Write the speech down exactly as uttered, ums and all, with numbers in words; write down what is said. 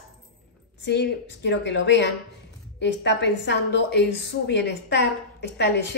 ¿Sí? Quiero que lo vean. Está pensando en su bienestar, está leyendo.